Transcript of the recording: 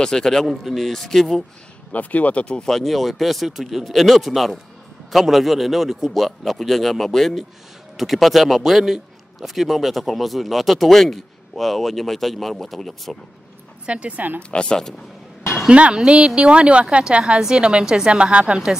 Serikali yangu ni sikivu, nafikiri watatufanyia wepesi. Eneo tunalo, kama unavyoona eneo ni kubwa la kujenga mabweni. Tukipata ya mabweni, nafikiri mambo yatakuwa mazuri na watoto wengi wenye mahitaji maalum watakuja kusoma. Asante sana. Asante. Naam, ni diwani wa kata Hazina umemtazama hapa.